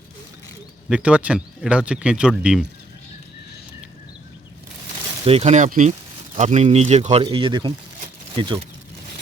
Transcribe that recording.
দেখতে পাচ্ছেন, এটা হচ্ছে কেঁচোর ডিম। তো এখানে আপনি নিজে ঘর, এই যে দেখুন কেঁচো।